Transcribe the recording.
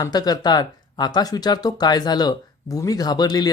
शांत करतात. आकाश विचारतो, काय झालं? भूमी घाबरलेली.